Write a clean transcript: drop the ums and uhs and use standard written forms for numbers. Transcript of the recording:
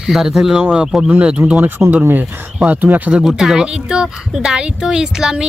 দাঁড়িয়ে থাকলে প্রবলেম নেই, তুমি তো অনেক সুন্দর মেয়ে, তুমি একসাথে ঘুরতে যাবে। দাড়ি তো ইসলামী।